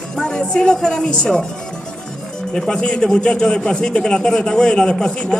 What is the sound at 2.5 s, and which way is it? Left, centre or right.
Speech, centre.